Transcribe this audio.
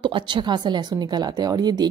तो अच्छा खासा लहसुन निकल आता है। और ये।